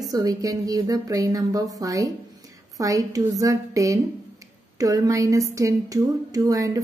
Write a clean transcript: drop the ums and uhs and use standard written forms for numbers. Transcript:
So we can give the prime number 5. 5 2s are 10. 12 minus 10, 2. 2 and